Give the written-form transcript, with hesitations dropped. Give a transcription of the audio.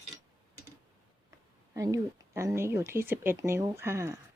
อันนี้อยู่ที่ 11 นิ้วค่ะ